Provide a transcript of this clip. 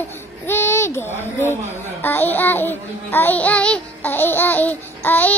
ரி க ரி ஐ ஐ ஐ ஐ ஐ ஐ ஐ.